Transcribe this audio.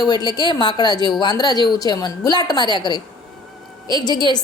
એટલે કે માકડા જેવું, વાંદરા જેવું છે મન, ગુલાટ માર્યા કરે એક જગ્યાએ.